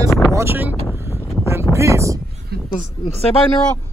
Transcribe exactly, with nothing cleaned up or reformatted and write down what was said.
Thanks for watching, and peace. Say bye, Nero.